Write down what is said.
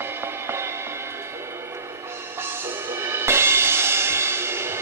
(no speech)